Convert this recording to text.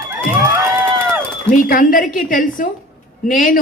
మీకందరికీ తెలుసు, నేను.